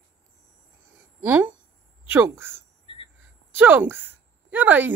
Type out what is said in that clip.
Chunks. Chunks. Yuh nuh easy.